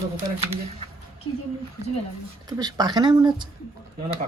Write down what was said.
কি যে খুঁজে পেলাম না। তো বেশ পাকে না মনে হচ্ছে। না না।